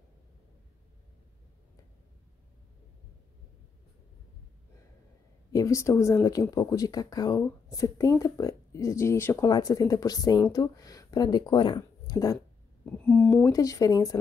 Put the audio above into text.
Eu estou usando aqui um pouco de cacau, de chocolate 70% para decorar. Dá muita diferença.